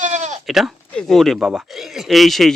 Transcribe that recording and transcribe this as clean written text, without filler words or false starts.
এটা ওরে বাবা, এই সেই।